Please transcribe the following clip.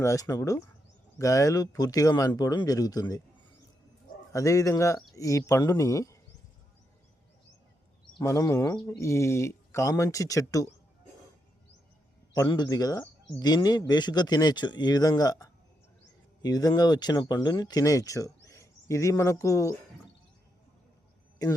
రాసినప్పుడు గాయాలు పూర్తిగా మానిపోవడం జరుగుతుంది. అదేవిధంగా ఈ పండుని మనము ఈ కామంచి చెట్టు పండు ఉంది కదా, దీన్ని బేసిక్గా తినేయచ్చు. ఈ విధంగా వచ్చిన పండుని తినేయచ్చు. ఇది మనకు.